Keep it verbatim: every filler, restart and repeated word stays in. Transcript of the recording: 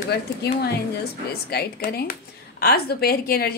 Birth क्यों आए angels, please guide करें। आज दोपहर की एनर्जी।